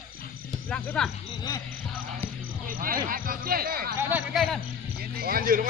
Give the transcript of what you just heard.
หลังขึ้นมา ใกล้นั่นใกล้นั่น ยืดลง